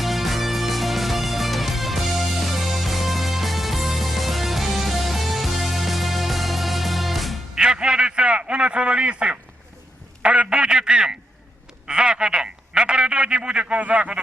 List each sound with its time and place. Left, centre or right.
0.0 s music: centre
7.5 s radio: centre
10.2 s a sound: centre
11.9 s telephone: centre